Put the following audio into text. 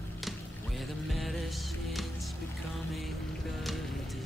Where the medicine's becoming the